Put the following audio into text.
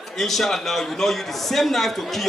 Inshallah, you know use the same knife to kill.